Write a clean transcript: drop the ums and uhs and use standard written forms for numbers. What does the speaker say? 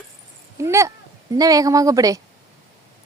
இன்னும் இன்னும் வேகமாக கூப்பிடு.